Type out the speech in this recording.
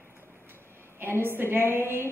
And it's the day